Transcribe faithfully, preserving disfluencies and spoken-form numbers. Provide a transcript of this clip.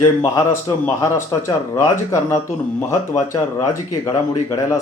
जय महाराष्ट्र. महाराष्ट्राच्या राजकारणातून महत्त्वाच्या राजकीय घडामोडी घडायला.